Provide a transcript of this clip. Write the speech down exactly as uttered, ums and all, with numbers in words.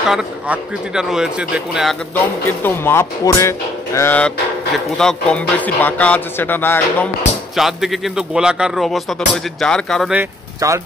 আকৃতিটা রয়েছে দেখুন, একদম কিন্তু মাপ করে যে কোথাও কম বেশি বাঁকা আছে সেটা না, একদম চারদিকে কিন্তু গোলাকারের অবস্থাতে রয়েছে, যার কারণে চার।